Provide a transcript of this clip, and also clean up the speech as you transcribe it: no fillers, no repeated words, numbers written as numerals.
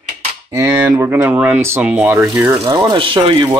And we're going to run some water here. And I want to show you